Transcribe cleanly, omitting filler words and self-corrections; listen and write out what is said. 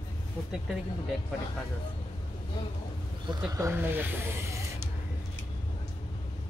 প্রত্যেকটারই কিন্তু ব্যাক পার্টে কাজ আছে, প্রত্যেকটা ওড়নাই এত বড়।